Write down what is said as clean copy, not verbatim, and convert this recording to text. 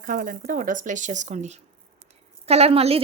కావాలనుకుంటే orders place చేసుకోండి. Colour మళ్ళీ.